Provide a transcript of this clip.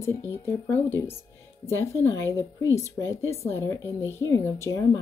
And eat their produce. Zephaniah the priest read this letter in the hearing of Jeremiah.